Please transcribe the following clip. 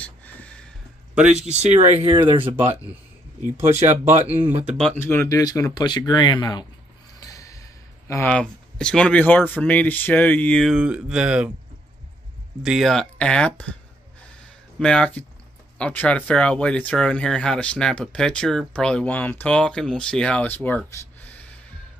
But as you can see right here, there's a button. You push that button, what the button's going to do is going to push a gram out. It's going to be hard for me to show you the app. I'll try to figure out a way to throw in here how to snap a picture, probably while I'm talking. We'll see how this works.